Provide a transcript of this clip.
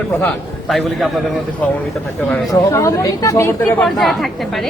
প্রধান, তাই বলে কি আপনাদের মধ্যে সহমর্মিতা থাকতে পারে না? সহমর্মিতা ব্যক্তি পর্যায়ে থাকতে পারে।